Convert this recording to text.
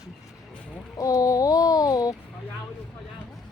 โอ้